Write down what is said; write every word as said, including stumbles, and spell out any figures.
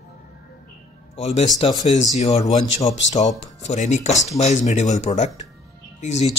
All Best Stuff is your one-shop stop for any customized medieval product. Please reach